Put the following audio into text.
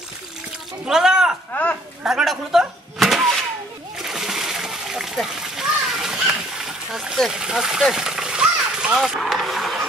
দুলালদা, ঢাকনাটা খুলো তো। আস্তে আস্তে আস্তে।